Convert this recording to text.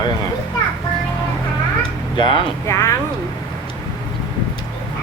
ยังไง ยัง ยัง